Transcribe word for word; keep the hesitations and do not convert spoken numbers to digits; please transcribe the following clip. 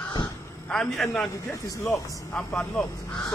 I'm here now. The gate is locked and padlocked. So